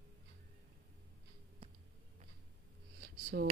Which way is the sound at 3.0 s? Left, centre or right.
Right.